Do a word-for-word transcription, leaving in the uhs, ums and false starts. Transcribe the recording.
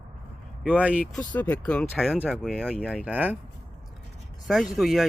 요 아이 쿠스 베큼 자연자구예요. 이 아이가 사이즈도 이 아이.